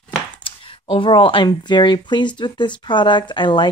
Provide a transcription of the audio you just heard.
Overall, I'm very pleased with this product. I like